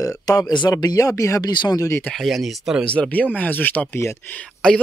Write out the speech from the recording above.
زربيه بها ب les cendriers تاعها، يعني زربيه ومعها زوج طابيات أيضا.